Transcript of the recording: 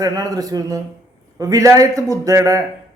ചേട്ടനാണ് തൃശ്ശൂരിൽ നിന്ന്. വിലായത്ത് ബുദ്ധയുടെ